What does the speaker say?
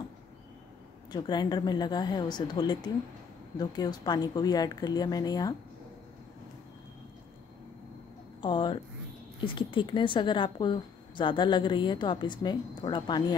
जो ग्राइंडर में लगा है उसे धो लेती हूँ। धो के उस पानी को भी ऐड कर लिया मैंने यहाँ। और इसकी थिकनेस अगर आपको ज़्यादा लग रही है तो आप इसमें थोड़ा पानी।